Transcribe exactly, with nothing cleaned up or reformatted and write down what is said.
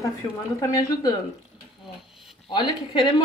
Tá filmando, tá me ajudando. Ó. Olha que creme.